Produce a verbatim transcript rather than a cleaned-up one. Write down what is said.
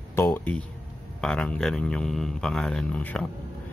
Toi. Parang ganun yung pangalan ng shop.